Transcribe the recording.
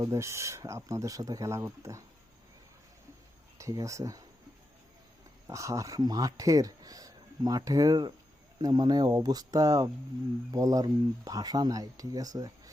বাংলাদেশ আপনাদের সাথে খেলা করতে, ঠিক আছে। আর মাঠের মাঠের মানে অবস্থা বলার ভাষা নাই, ঠিক আছে।